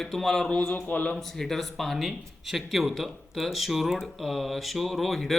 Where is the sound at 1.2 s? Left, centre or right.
Centre.